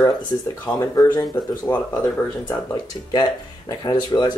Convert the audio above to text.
This is the common version, but there's a lot of other versions I'd like to get, and I kind of just realized